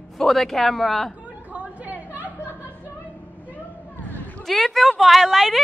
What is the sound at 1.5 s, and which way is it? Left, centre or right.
Chatter, right.